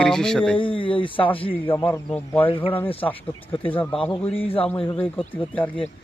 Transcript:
কৃষির সাথে? এই চাষই আমার বয়স ভর আমি চাষ করতে করতে, আমার বাপও করি, আমি এইভাবে করতে করতে আর কি।